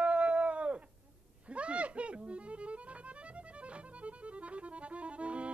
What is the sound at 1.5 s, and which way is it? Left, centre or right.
Music, right.